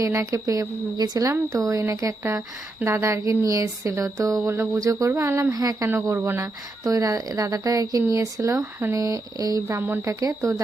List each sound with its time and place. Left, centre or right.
0.0 s speech: right
4.8 s speech: right
5.9 s speech: right
6.8 s speech: right